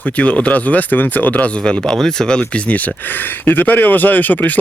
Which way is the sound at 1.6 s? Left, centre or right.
Centre.